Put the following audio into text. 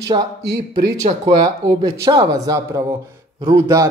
I priča koja obećava zapravo Rudar.